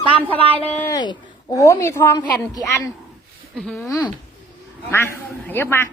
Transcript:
ตามสบายเลย โอ้โห มีทองแผ่นกี่อัน อื้อหือ มา เยอะมา